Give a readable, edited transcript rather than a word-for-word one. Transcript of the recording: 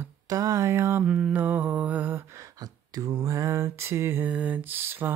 Dig om noget, har du altid et svar.